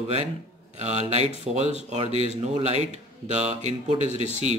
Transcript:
When light falls or there is no light, the input is received.